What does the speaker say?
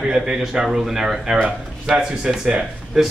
That they just got ruled in error. So that's who sits there. This